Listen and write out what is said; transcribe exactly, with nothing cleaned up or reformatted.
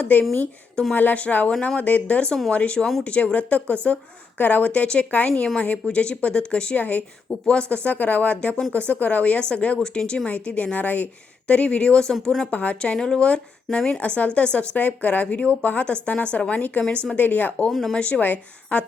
मी तुम्हाला श्रावणामध्ये दर सोमवारी शिवामुठीचे व्रत कसं करावं, त्याचे काय नियम आहे, पूजेची पद्धत कशी आहे, उपवास कसा करावा, अध्यापन कसं करावं या सगळ्या गोष्टींची माहिती देणार आहे. तरी व्हिडिओ संपूर्ण पहा. चॅनलवर नवीन असाल तर सबस्क्राईब करा. व्हिडिओ पाहत असताना सर्वांनी कमेंट्समध्ये लिहा ओम नमः शिवाय.